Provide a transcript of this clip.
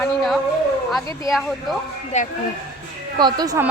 জানি না, আগে দেয়া হতো। দেখো কত।